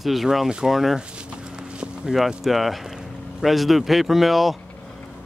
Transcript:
This is around the corner. We got the Resolute Paper Mill.